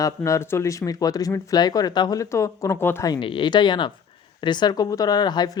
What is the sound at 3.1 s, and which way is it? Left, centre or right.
Speech, left.